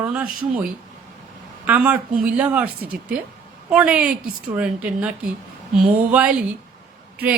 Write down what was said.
করোনার সময় আমার কুমিল্লা ভার্সিটিতে অনেক স্টুডেন্টের নাকি মোবাইলই ট্র্যাক।